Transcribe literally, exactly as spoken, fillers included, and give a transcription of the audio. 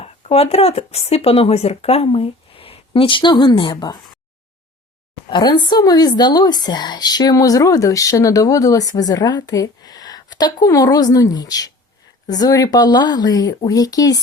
Квадрат всипаного зірками нічного неба. Рансомові здалося, що йому зроду ще не доводилось визирати в таку морозну ніч. Зорі палали у якійсь.